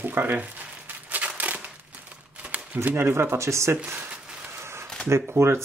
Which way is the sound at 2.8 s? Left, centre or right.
Right.